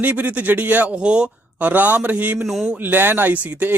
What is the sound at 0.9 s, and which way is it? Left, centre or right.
A man's voice, centre.